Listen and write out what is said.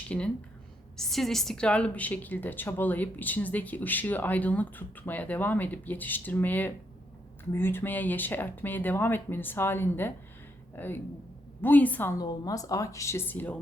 İlişkinin siz istikrarlı bir şekilde çabalayıp içinizdeki ışığı aydınlık tutmaya devam edip yetiştirmeye, büyütmeye, yeşertmeye devam etmeniz halinde bu insanla olmaz, A kişisiyle olmaz.